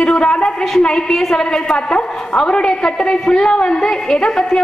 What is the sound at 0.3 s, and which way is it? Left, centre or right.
A woman's voice, centre.